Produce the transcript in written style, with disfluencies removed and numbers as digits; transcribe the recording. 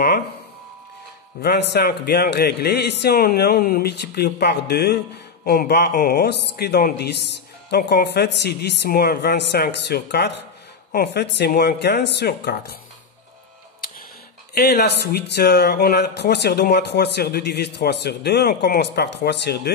25 bien réglé. Ici, on multiplie par 2, en bas, en haut, ce qui donne 10. Donc, en fait, c'est 10 moins 25 sur 4. En fait, c'est moins 15 sur 4. Et la suite, on a 3 sur 2 moins 3 sur 2 divise 3 sur 2. On commence par 3 sur 2.